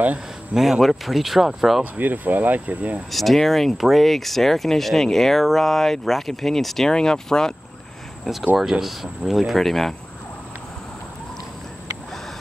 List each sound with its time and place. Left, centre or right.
0.6 s speech: centre
2.0 s speech: right
3.1 s speech: centre
8.5 s speech: centre